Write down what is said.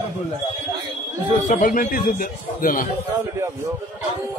उसको सप्लीमेंट्री से देना।